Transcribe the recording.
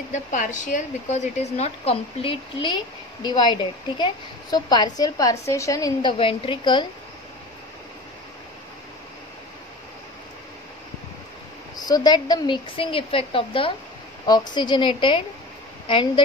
The partial because it is not completely divided. ठीक है, so partial pulsation in the ventricle, so that the mixing effect of the oxygenated and the